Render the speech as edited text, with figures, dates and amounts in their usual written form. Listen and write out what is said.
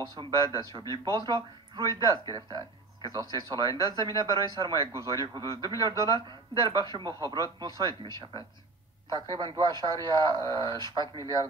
موسوم به دستیابی باز را روی دست گرفتند که تا 3 سال آینده زمینه برای سرمایه گذاری حدود 2 میلیارد دلار در بخش مخابرات مساعد می شود. تقریبا 2.6 میلیارد.